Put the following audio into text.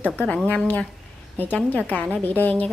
Tiếp tục các bạn ngâm nha, để tránh cho cà nó bị đen nha.